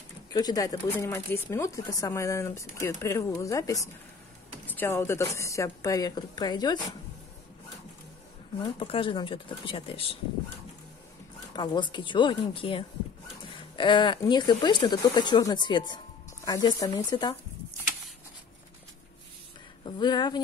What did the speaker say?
Короче, да, это будет занимать 10 минут. Это самое, наверное, все-таки прерву запись. Сначала вот эта вся проверка тут пройдет. Ну, покажи нам, что ты тут печатаешь. Полоски черненькие. Не хэпэшный, это только черный цвет. А где остальные цвета? Выравнивание.